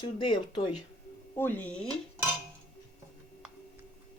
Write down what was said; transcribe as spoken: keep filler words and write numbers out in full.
Сюди в той олій.